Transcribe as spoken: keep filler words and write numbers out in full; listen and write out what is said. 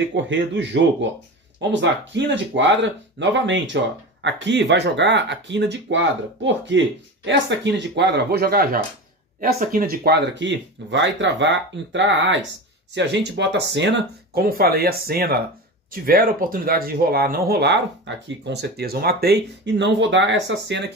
Decorrer do jogo, ó. Vamos lá, quina de quadra, novamente, ó. Aqui vai jogar a quina de quadra. Por quê? Essa quina de quadra, vou jogar já. Essa quina de quadra aqui vai travar entrar ás. Se a gente bota a cena, como falei, a cena tiveram a oportunidade de rolar, não rolaram. Aqui com certeza eu matei e não vou dar essa cena aqui.